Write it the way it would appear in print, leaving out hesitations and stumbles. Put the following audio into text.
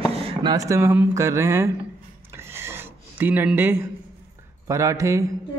नाश्ते में हम कर रहे हैं 3 अंडे, पराठे।